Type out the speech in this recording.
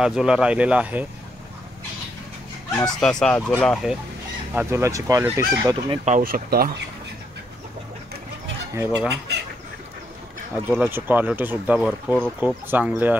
Azolla राहिलेला आहे. मस्त असा आजोला आहे. आजोलाची क्वालिटी सुद्धा तुम्ही पाहू शकता. हे बघा, आजोलाची क्वालिटी सुद्धा भरपूर खूप चांगली आहे.